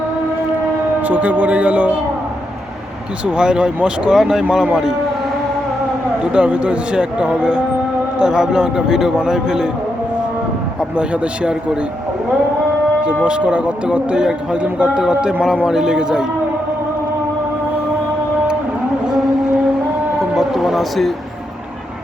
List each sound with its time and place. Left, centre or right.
1.0 s speech: right
3.2 s speech: centre
6.3 s speech: centre
10.8 s a man's voice: centre
13.2 s speech: centre
20.3 s a sound: centre